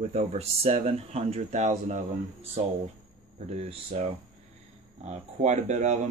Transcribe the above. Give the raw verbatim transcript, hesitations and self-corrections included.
With over seven hundred thousand of them sold, produced. So uh, quite a bit of them.